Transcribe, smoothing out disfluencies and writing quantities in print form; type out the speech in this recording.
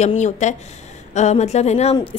Yummy होता है। मतलब है ना।